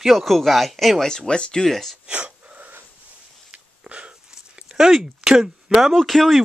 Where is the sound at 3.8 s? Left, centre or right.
Right.